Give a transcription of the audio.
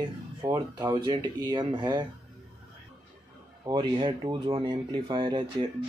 4000 EM है और यह 2 जोन एम्पलीफायर है।